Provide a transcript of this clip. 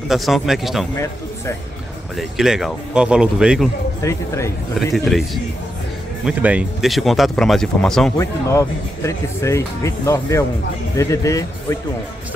Documentação, como é que estão? Documento tudo certo. Olha aí, que legal. Qual o valor do veículo? 33. 33. Muito bem. Deixe o contato para mais informação. 89 36 29 61 DDD 81.